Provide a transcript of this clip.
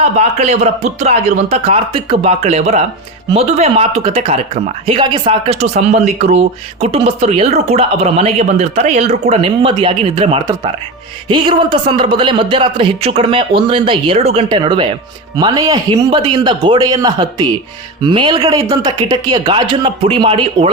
ಬಾಕಳೆಯವರ ಪುತ್ರ ಆಗಿರುವಂತ ಕಾರ್ತಿಕ್ ಬಾಕಳೆಯವರ ಮದುವೆ ಮಾತುಕತೆ ಕಾರ್ಯಕ್ರಮ. ಹೀಗಾಗಿ ಸಾಕಷ್ಟು ಸಂಬಂಧಿಕರು, ಕುಟುಂಬಸ್ಥರು ಎಲ್ಲರೂ ಕೂಡ ಅವರ ಮನೆಗೆ ಬಂದಿರ್ತಾರೆ. ಎಲ್ಲರೂ ಕೂಡ ನೆಮ್ಮದಿಯಾಗಿ ನಿದ್ರೆ ಮಾಡ್ತಿರ್ತಾರೆ. ಹೀಗಿರುವಂತ ಸಂದರ್ಭದಲ್ಲಿ ಮಧ್ಯರಾತ್ರಿ ಹೆಚ್ಚು ಕಡಿಮೆ 1ರಿಂದ 2 ಗಂಟೆ ನಡುವೆ ಮನೆಯ ಹಿಂಬದಿಯಿಂದ ಗೋಡೆಯನ್ನ ಹತ್ತಿ ಮೇಲ್ಗಡೆ ಇದ್ದಂಥ ಕಿಟಕಿಯ ಗಾಜನ್ನ ಪುಡಿ ಮಾಡಿ.